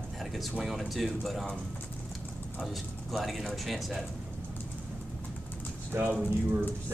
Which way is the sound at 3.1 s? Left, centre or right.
Centre.